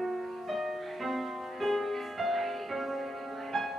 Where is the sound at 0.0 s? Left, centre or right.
Centre.